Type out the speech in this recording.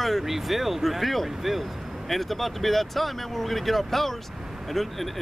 Revealed. Revealed. Revealed. And it's about to be that time, man, where we're going to get our powers. And